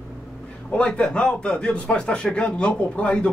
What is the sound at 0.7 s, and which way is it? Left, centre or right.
Speech, centre.